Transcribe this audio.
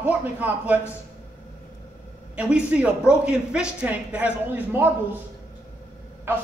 Apartment complex and we see a broken fish tank that has all these marbles.